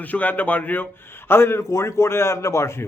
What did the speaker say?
തൃശ്ശൂകാരന്റെ ഭാഷയോ അതിലൊരു കോഴിക്കോടുകാരന്റെ ഭാഷയോ.